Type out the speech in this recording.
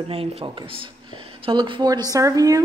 The main focus. So I look forward to serving you.